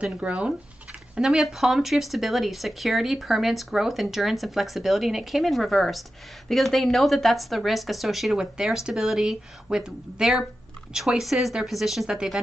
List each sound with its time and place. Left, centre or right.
0.0 s speech: centre
1.2 s speech: centre